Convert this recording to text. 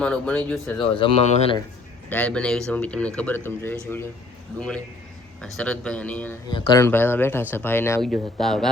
જમવાનું બની ગયું છે. જો જમવામાં છે ને દાળ બનાવી છે મમ્મી, તમને ખબર, તમે જોયું છે વિડીયો. ડુંગળી, આ શરદભાઈ અને અહીંયા કરણભાઈ બેઠા છે. ભાઈને આવી ગયો છે તાવ.